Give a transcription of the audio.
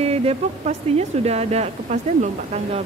Depok pastinya sudah ada kepastian belum Pak tanggal?